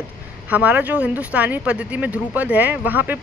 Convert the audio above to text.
हमारा जो हिंदुस्तानी पद्धति में ध्रुपद है वहाँ पे।